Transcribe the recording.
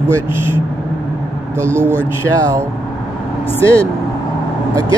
Which the Lord shall send against.